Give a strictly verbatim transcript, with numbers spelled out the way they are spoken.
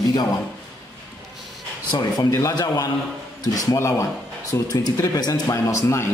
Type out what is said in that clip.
Bigger one. Sorry, from the larger one to the smaller one. So twenty-three percent minus nine.